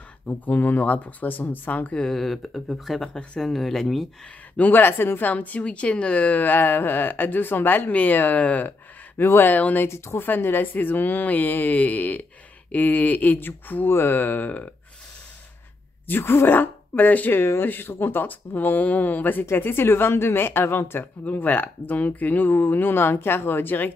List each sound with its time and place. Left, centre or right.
0.5 s speech: left
2.0 s speech: centre
4.6 s speech: left
5.3 s speech: left
9.2 s speech: left
9.5 s speech: left
9.8 s speech: left
10.2 s speech: left
16.1 s speech: left
19.5 s a woman's voice: left
21.0 s speech: left